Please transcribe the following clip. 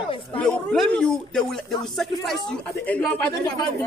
They will blame you. They will sacrifice you at the end of the day.